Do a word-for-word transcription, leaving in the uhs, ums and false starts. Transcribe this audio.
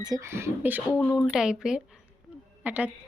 বেশ উল উল টাইপের একটা।